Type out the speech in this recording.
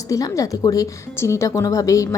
দিলাম যাতে করে চিনিটা কোনোভাবেই।